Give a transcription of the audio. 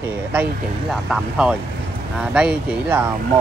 Thì đây chỉ là tạm thời, đây chỉ là một.